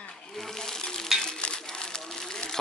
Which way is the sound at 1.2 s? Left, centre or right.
Left.